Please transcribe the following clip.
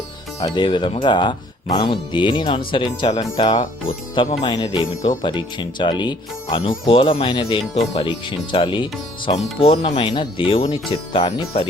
అదే విధముగా మనము దేనిని అనుసరించాలంట? ఉత్తమమైనది ఏమిటో పరీక్షించాలి, అనుకూలమైనదేంటో పరీక్షించాలి, సంపూర్ణమైన దేవుని చిత్తాన్ని.